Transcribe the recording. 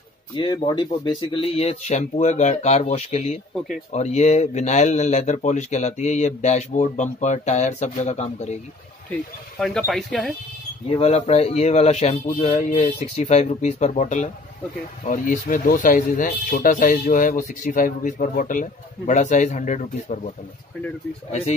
ये body basically ये shampoo है कार वॉश के लिए। ओके। और ये vinyl leather polish कहलाती है। ये dashboard, bumper, tyre सब जगह काम करेगी। ठीक। और इनका प्राइस क्या है? ये वाला शैम्पू जो है ये 65 रुपीज़ पर बॉटल है। ओके। और इसमें दो साइजेस हैं, छोटा साइज जो है वो 65 रुपीज़ पर बॉटल है, बड़ा साइज 100 रुपीज़ पर बॉटल है। 100 रुपीज़। ऐसे।